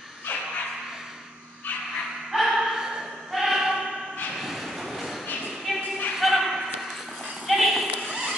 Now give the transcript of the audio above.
Here, Toto. Jackie.